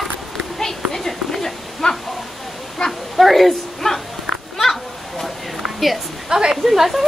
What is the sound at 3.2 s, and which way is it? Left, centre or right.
Speech, centre.